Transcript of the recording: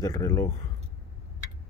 Del reloj.